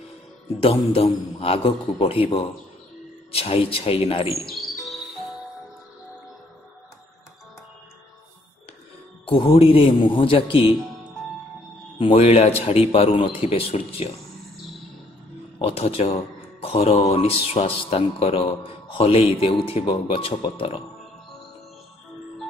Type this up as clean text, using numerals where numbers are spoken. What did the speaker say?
ଦମ୍ ଦମ୍ ଆଗକୁ ବଢ଼ିବ ଛାଇ ଛାଇ ନାରୀ। କୁହୁଡ଼ିରେ ମୁହଁ ଜାକି ମଇଳା ଝାଡ଼ି ପାରୁନଥିବେ ସୂର୍ଯ୍ୟ, ଅଥଚ ଖର ନିଶ୍ୱାସ ତାଙ୍କର ହଲେଇ ଦେଉଥିବ ଗଛପତର।